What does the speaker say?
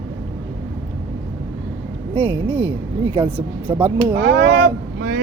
นี่ นี่ มีการสะบัดมือ โอ้ย แม